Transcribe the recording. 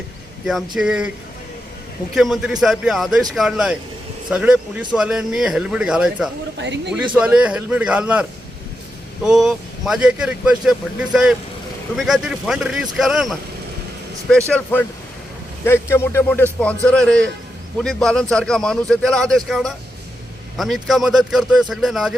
की आमचे मुख्यमंत्री साहेबनी आदेश काढला आहे, सगळे पोलीसवाल्यांनी हेल्मेट घालायचा. पोलीसवाले हेल्मेट घालणार. तो माझी एक रिक्वेस्ट आहे, फडणवीस साहेब, तुम्ही काहीतरी फंड रिलीज करा ना, स्पेशल फंड. त्या इतके मोठे मोठे स्पॉन्सर आहे, पुनीत बालनसारखा माणूस आहे, त्याला आदेश काढा. आम्ही इतका मदत करतोय सगळे नागरिक.